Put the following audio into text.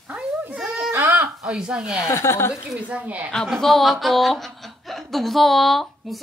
아유, 이상해. 이상해. 느낌 이상해. 아, 무서워 또. 또 무서워.